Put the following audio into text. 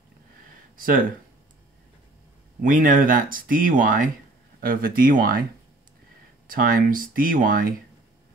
So we know that dy over dy times dy.